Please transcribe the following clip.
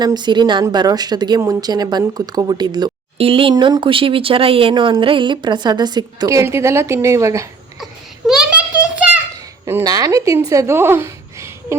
ನಮ್ಮ ಸಿರಿ ನಾನು ಬರೋ ಅಷ್ಟೊತ್ತಿಗೆ ಮುಂಚೆನೆ ಬಂದು ಕುತ್ಕೊಬಿಟ್ಟಿದ್ಲು. ಇಲ್ಲಿ ಇನ್ನೊಂದು ಖುಷಿ ವಿಚಾರ ಏನು ಅಂದ್ರೆ, ಇಲ್ಲಿ ಪ್ರಸಾದ ಸಿಕ್ತು. ಕೇಳ್ತಿದ್ದಲ್ಲ, ತಿನ್ನು ಇವಾಗ. ನಾನೇ ತಿನ್ಸೋದು.